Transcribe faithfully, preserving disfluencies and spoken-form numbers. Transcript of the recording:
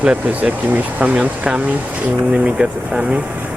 Sklepy z jakimiś pamiątkami i innymi gadżetami.